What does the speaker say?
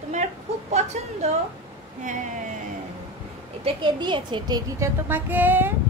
তোমার খুব পছন্দ? হ্যাঁ। এটা কে দিয়েছে টেডিটা তোমাকে?